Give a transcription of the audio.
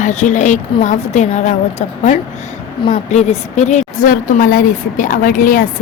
भाजीला एक वाफ देणार आहोत आपण. मग आपली रेसिपी रेडी. जर तुम्हाला रेसिपी आवडली असेल.